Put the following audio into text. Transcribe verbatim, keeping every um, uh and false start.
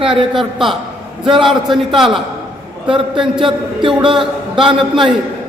कार्यकर्ता जर अडचणीत आला तर त्यांच्यात तेवढं दानत नाही.